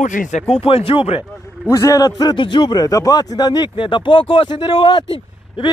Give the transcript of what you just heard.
Učim se, kupujem đubre, uzem na crtu đubre, da bacim, da nikne, da pokosim, da uvatim. I